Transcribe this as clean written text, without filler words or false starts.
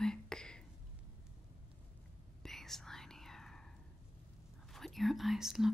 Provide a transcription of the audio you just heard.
Quick baseline here of what your eyes look.